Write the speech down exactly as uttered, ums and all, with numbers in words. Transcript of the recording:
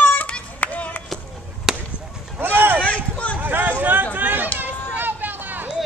Come on, come on.